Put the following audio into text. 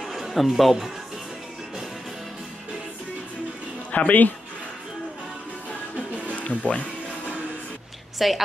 And Bob. Happy? Good boy. So.